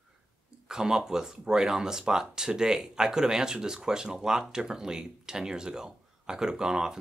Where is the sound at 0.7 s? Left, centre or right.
Centre.